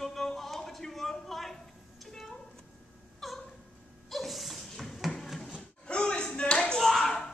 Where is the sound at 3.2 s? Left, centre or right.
Centre.